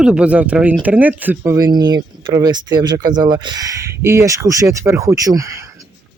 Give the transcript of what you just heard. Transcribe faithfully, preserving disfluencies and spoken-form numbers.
Бо завтра інтернет повинні провести, я вже казала. І я ж кажу, що я тепер хочу.